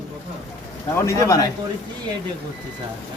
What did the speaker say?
হ্যাঁ, ও নিজে বানায়। করেছি, এইটা করছি স্যার।